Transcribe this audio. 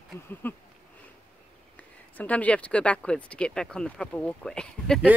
Sometimes you have to go backwards to get back on the proper walkway.